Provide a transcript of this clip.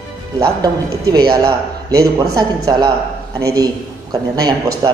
Lockdown ఎత్తివేయాలా లేదు కొనసాగించాలా అనేది ఒక నిర్ణయానికి వస్తారు.